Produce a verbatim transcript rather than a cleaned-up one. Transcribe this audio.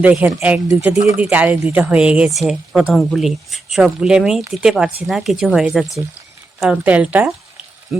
দেখেন, এক দুইটা দিতে দিতে আরেক দুইটা হয়ে গেছে প্রথমগুলি। সবগুলি আমি দিতে পারছি না, কিছু হয়ে যাচ্ছে, কারণ তেলটা।